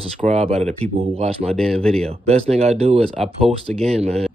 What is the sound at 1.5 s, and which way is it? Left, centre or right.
Speech, centre.